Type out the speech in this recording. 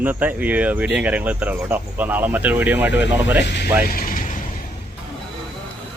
ഇന്നത്തെ വീഡിയോയും കാര്യങ്ങളും ഇത്രയേ ഉള്ളൂ കേട്ടോ. അപ്പോൾ നാളെ മറ്റൊരു വീഡിയോ ആയിട്ട് വരുന്നോളം വരെ ബൈ.